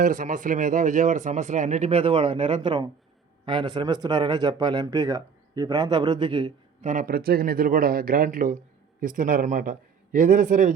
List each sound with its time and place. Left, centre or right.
0.0 s a man's voice: right
6.9 s a man's voice: right